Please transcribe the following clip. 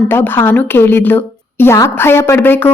ಅಂತ ಭಾನು ಕೇಳಿದ್ಲು. ಯಾಕ್ ಭಯ ಪಡ್ಬೇಕು?